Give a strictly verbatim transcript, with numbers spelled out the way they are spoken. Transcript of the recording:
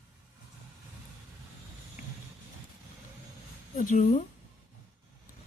ರು.